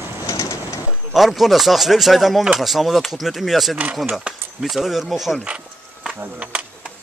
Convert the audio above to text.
არ მქონდა სახსრები, საიდან მომეხნა, 75 მიასედი მქონდა. მიწა და ვერ მოვხანე.